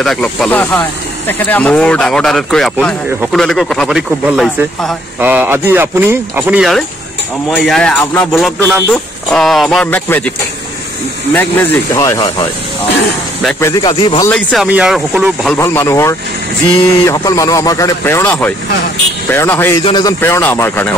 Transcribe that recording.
দাদাক লগ পালো। মোৰ ডাঙৰ দাদাতকৈ আপোন। সকলোৰে লগত কথা পাতি খুব ভাল লাগিছে। আজি আপুনি ইয়াৰে? মই ইয়াৰে। আপোনাৰ ব্লগটোৰ নামটো? আমাৰ make magic. Make magic. হয়, মেক মেজিক। আজি ভাল লাগিছে। আমি ইয়াৰ সকলো ভাল ভাল মানুহৰ, যিসকল মানুহ আমাৰ কাৰণে প্ৰেৰণা হয়, এইজন এজন প্ৰেৰণা আমাৰ কাৰণে।